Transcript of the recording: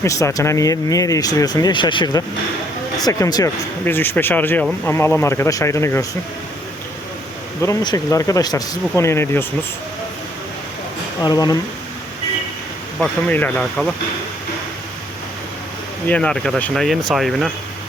Zaten hani niye değiştiriyorsun diye şaşırdı. Sıkıntı yok. Biz 3-5 harcayalım ama alan arkadaş hayrını görsün. Durum bu şekilde arkadaşlar. Siz bu konuya ne diyorsunuz? Arabanın bakımı ile alakalı. Yeni arkadaşına, yeni sahibine.